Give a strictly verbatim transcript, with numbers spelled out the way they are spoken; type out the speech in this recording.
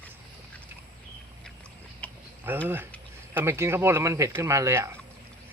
เออทำไมกินข้าวโพดแล้วมันเผ็ดขึ้นมาเลยอ่ะ